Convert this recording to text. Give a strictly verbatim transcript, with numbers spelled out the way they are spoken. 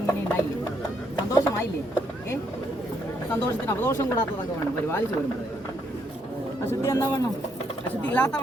ഇങ്ങനെ ഉണ്ടായില്ലേ? സന്തോഷമായില്ലേ? ഏ സന്തോഷത്തിന് അപദോഷം കൂടാത്തതൊക്കെ വേണം പരിപാലിച്ചു വരുമ്പോൾ. അശുദ്ധി എന്നാ വേണം? അശുദ്ധി ഇല്ലാത്ത.